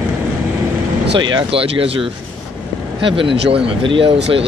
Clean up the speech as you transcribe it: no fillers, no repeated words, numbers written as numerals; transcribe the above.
So yeah, glad you guys have been enjoying my videos lately.